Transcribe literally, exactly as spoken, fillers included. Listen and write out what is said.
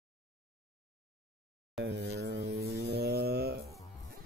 Look.